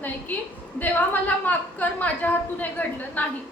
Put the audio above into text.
नाही की देवा मला माफ कर, माझ्या हातून हे घडलं नाही.